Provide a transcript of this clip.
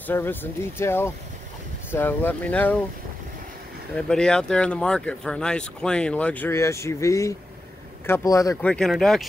Service and detail. So let me know. Anybody out there in the market for a nice, clean luxury SUV? Couple other quick introductions.